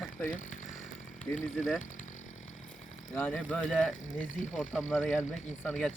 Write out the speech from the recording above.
Denizli'de. Yani böyle nezih ortamlara gelmek insanı gerçekten.